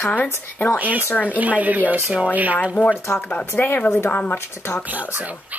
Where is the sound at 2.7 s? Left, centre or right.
Left.